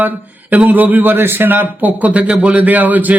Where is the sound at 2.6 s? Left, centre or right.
Right.